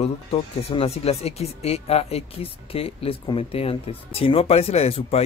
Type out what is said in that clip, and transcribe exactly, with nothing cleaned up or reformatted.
Producto, que son las siglas X E A X que les comenté antes. Si no aparece la de su país,